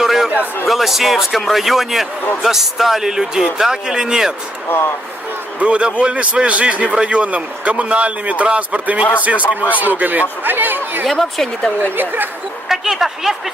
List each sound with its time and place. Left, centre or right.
0.0 s a sound: centre
0.6 s a man's voice: centre
5.5 s a man's voice: right
11.0 s speech: centre
11.8 s a woman's voice: right
12.6 s speech: centre